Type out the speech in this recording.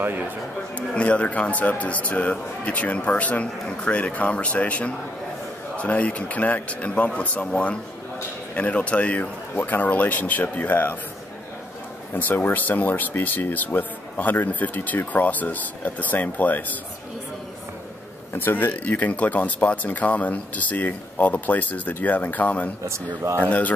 User. And the other concept is to get you in person and create a conversation. So now you can connect and bump with someone, and it'll tell you what kind of relationship you have. And so we're similar species with 152 crosses at the same place. And so you can click on spots in common to see all the places that you have in common. That's nearby. And those are